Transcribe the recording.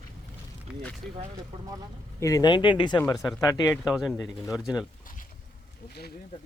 ఇది XUV 500 ఎప్పుడు model అన్న? ఇది 19 December sir, 38,000 తిరిగింది ఒరిజినల్. ఒరిజినల్.